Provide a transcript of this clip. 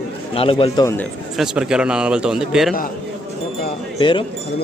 నాలుగు బలతో ఉంది ఫ్రెండ్స్. మరి కేవలం నాలుగు బలతో ఉంది. పేరు? పేరు?